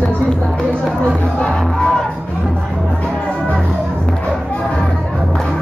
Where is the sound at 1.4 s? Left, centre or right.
Centre.